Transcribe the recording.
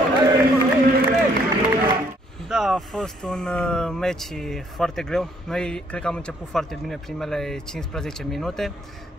Da, a fost un meci foarte greu. Noi cred că am început foarte bine primele 15 minute.